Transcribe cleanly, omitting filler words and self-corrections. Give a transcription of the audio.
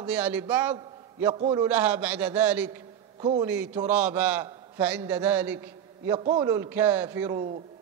لبعض، يقول لها بعد ذلك: كوني ترابا. فعند ذلك يقول الكافر.